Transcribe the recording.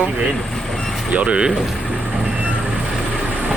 열을.